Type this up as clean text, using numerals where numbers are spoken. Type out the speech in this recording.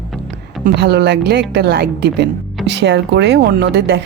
ভালো লাগলে একটা লাইক দিবেন, শেয়ার করে অন্যদের দেখা।